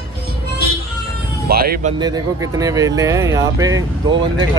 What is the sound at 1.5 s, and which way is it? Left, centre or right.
Speech, right.